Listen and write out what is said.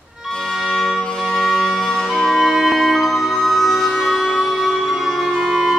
(no speech)